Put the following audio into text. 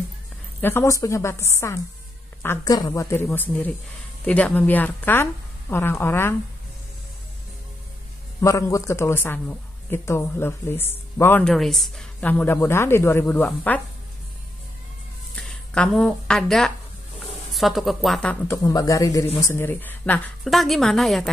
Dan kamu harus punya batasan, pagar buat dirimu sendiri. Tidak membiarkan orang-orang merenggut ketulusanmu. Gitu, lovelies. Boundaries. Nah, mudah-mudahan di 2024 kamu ada suatu kekuatan untuk memagari dirimu sendiri. Nah, entah gimana ya.